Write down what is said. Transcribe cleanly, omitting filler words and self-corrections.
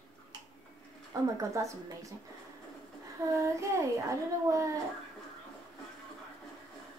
Oh my god, that's amazing. Okay, I don't know where.